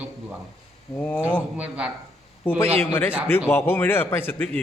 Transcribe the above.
ยกดวง โอ้ เมื่อวัด ปู่ไปอีกเมื่อได้สตึกบอกผมไปเด้อไปสตึกอีก